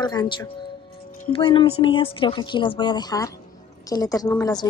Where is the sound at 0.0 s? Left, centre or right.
Centre.